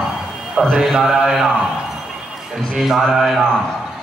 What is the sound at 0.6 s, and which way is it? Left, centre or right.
Speech, centre.